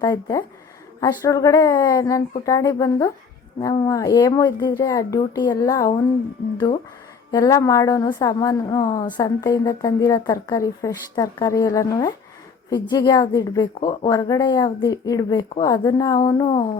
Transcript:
ಇದ್ದೆ. ಅಷ್ಟರೊಳಗಡೆ ನನ್ನ ಪುಟಾಣಿ ಬಂದು, ನಮ್ಮ ಏಮು ಇದ್ದಿದ್ರೆ ಆ ಡ್ಯೂಟಿ ಎಲ್ಲ ಅವನದು ಎಲ್ಲ ಮಾಡೋನು. ಸಾಮಾನು, ಸಂತೆಯಿಂದ ತಂದಿರೋ ತರಕಾರಿ, ಫ್ರೆಶ್ ತರಕಾರಿ ಎಲ್ಲನೂ ಫ್ರಿಜ್ಜಿಗೆ ಯಾವ್ದು ಇಡಬೇಕು, ಹೊರಗಡೆ ಯಾವ್ದು ಇಡಬೇಕು, ಅದನ್ನು ಅವನು.